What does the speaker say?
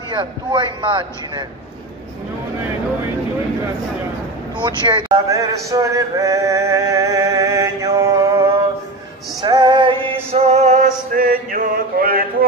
A tua immagine. Signore, noi ti ringraziamo. Tu ci hai verso il regno, sei sostegno col tuo.